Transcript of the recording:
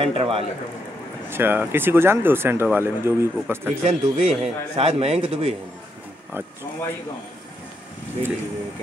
Centre वाले। अच्छा, किसी को जानते हो सेंटर वाले में जो भी उपस्थित? एक जन दुबे हैं, शायद मयंक दुबे हैं। अच्छा।